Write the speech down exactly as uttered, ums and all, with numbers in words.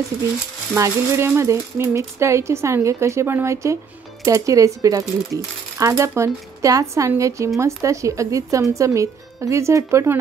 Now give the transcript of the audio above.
Recipe. मागील व्हिडिओमध्ये मी mix डाळीचे सांडगे कसे बनवायचे त्याची रेसिपी टाकली होती. आज आपण त्याच सांडग्याची मस्त अशी अगदी चमचमीत, अगदी झटपट होणार.